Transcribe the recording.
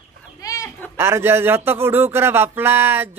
ᱟᱨ ᱡᱚᱛᱚ ᱠᱚ ᱩᱰᱩᱠ ᱠᱟᱱᱟ ᱵᱟᱯᱞᱟ᱾